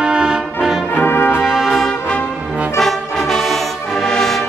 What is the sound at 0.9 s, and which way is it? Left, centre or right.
Brass instrument, left.